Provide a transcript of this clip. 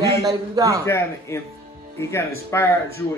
He kind of inspired you.